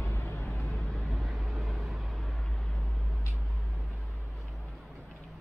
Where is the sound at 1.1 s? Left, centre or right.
Centre.